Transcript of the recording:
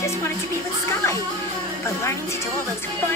Just wanted to be with Sky, but learning to do all those fun.